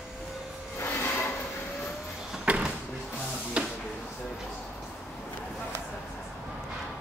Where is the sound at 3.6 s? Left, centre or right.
Centre.